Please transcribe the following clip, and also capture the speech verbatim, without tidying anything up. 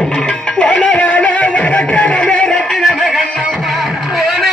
போனவான வடக்கணமே ரத்தினமே கண்ணம்மா.